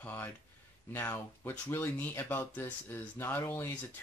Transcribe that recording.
Now, what's really neat about this is not only is it